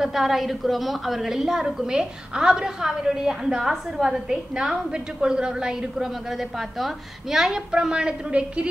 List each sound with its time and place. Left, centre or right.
0.0 s a woman's voice: centre; by 8.6 s right